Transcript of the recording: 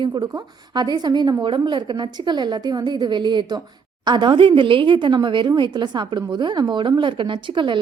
கொடுக்கும். அதே சமயம் நம்ம உடம்புல இருக்க நச்சுக்கள் எல்லாத்தையும் வந்து இது வெளியேற்றும். அதாவது இந்த லேகியத்தை நம்ம வெறும் வயிற்றுல சாப்பிடும்போது நம்ம உடம்புல இருக்க நச்சுக்கள்.